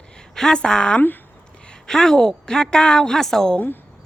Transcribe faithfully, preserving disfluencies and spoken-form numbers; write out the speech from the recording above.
ห้าสาม ห้าหก ห้าเก้า ห้าสอง